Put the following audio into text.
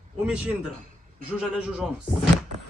و200 درهم، جوج على 2.5.